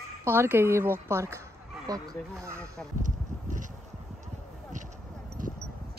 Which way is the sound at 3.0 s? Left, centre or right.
Right.